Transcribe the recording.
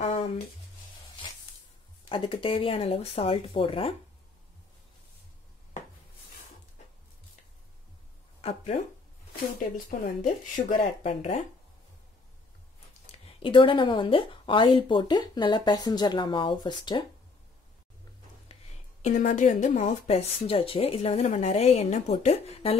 அதுக்கு தேவையான அளவு சால்ட் போடுறேன். அப்புறம் 2 டேபிள் ஸ்பூன் வந்து சுகர் ஆட் பண்ணுறேன். இதோட நம்ம வந்து ஆயில் போட்டு நல்லா பிசைஞ்சிடலாம் மாவு. ஃபஸ்ட்டு இந்த மாதிரி வந்து மாவு பிசைஞ்சாச்சு. இதில் வந்து நம்ம நிறைய எண்ணெய் போட்டு நல்லா